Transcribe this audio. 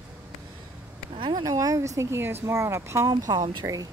I don't know why I was thinking it was more on a palm tree.